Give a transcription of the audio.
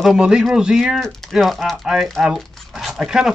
Though Malik Rosier, you know, I kind of